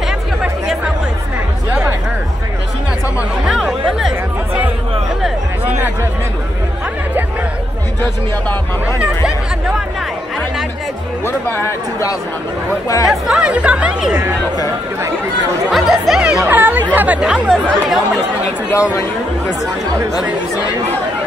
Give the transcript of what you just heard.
To answer your question, yes, I would smash. Yeah, I like her. But she not talking about no money. No, but look, okay, but look. She not judgmental. I'm not judgmental. You judging me about my money right now. I know I'm not. I did not judge you. What if I had $2 in my money? What That's fine. You got money. Okay. I'm just saying, you gotta at least have a dollar or something. You want me to spend that $2 on you? That's what you're saying?